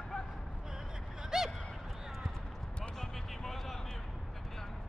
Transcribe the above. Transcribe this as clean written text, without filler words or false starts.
Well done, Mickey. Well done, you. Take your time.